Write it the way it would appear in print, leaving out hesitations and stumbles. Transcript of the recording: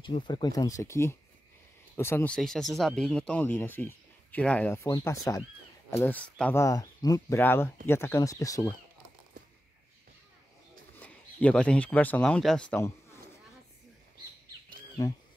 Continuo frequentando isso aqui. Eu só não sei se essas abelhas ainda estão ali, né? Se tirar ela, foi ano passado. Ela estava muito brava e atacando as pessoas. E agora tem gente conversando lá onde elas estão, né?